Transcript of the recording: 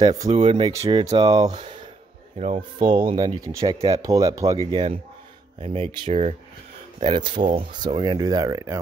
That fluid, make sure it's all, you know, full, and then you can check that, pull that plug again and make sure that it's full. So we're gonna do that right now.